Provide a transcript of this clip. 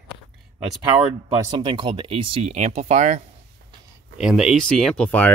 It's powered by something called the AC amplifier. And the AC amplifier